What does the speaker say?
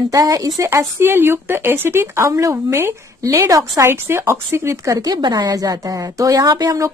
है। इसे HCl युक्त एसिटिक अम्ल में लेड ऑक्साइड से ऑक्सीकृत करके बनाया जाता है। तो यहाँ पे हम लोग